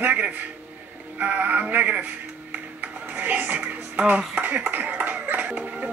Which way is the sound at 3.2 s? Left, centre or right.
Right.